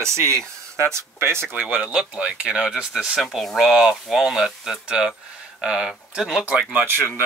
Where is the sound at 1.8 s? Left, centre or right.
Centre.